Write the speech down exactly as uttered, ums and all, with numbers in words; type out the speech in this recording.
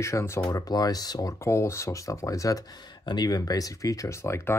Or replies or calls or stuff like that, and even basic features like time.